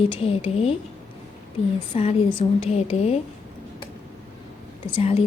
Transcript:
ထည့်တယ်ပြီးရင်ဆားလေးတစ်ဇွန်းထည့်တယ်သကြားလေး။